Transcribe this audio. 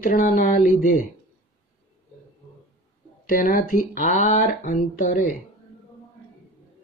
વિતરણના લીધે તેનાથી આર અંતરે.